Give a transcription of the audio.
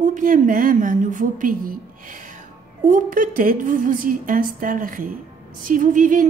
Ou bien même un nouveau pays, ou peut-être vous vous y installerez. Si vous vivez une